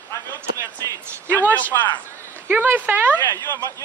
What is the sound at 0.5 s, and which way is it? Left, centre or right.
Speech, right.